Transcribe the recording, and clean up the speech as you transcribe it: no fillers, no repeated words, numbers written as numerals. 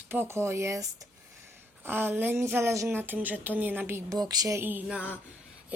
Spoko jest, ale mi zależy na tym, że to nie na Big Boxie i na.